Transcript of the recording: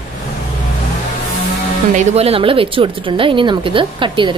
ഇതുപോലെ നമ്മൾ വെച്ചു കൊടുത്തിട്ടുണ്ട്. ഇനി നമുക്കിത് കട്ട് ചെയ്തെടുക്കാം.